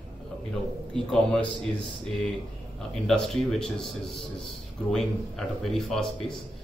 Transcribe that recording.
You know, e-commerce is a industry which is growing at a very fast pace.